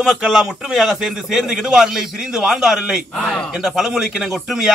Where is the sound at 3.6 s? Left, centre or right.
Centre.